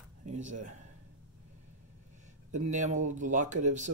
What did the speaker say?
Here's a enameled locket of